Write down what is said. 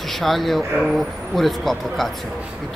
Šalje u uredsku aplikaciju. I